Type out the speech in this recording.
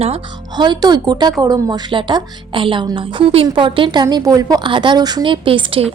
না, হয়তো ওই গোটা গরম মশলাটা অ্যালাউ নয়। খুব ইম্পর্টেন্ট আমি বলবো আদা রসুনের পেস্টের।